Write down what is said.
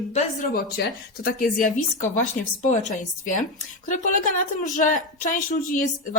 Bezrobocie to takie zjawisko właśnie w społeczeństwie, które polega na tym, że część ludzi jest